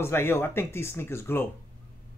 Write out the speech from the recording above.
Was like, yo, I think these sneakers glow.